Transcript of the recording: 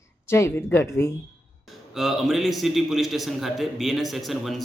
Jayveer Gadhvi. Amreli city police station ખાતે BNS section 1.